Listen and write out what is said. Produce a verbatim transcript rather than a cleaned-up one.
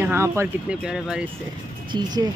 यहाँ पर कितने प्यारे प्यारे से चीज़ें।